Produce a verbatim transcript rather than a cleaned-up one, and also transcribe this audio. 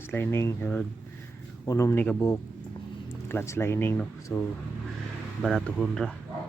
Lining, sunod unom ni kabuok clutch lining, no. So baratuhon ra.